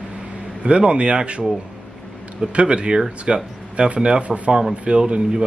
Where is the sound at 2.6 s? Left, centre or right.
Right.